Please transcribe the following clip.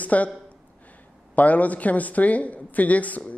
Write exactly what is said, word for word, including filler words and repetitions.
Stat, Biology, Chemistry, Physics.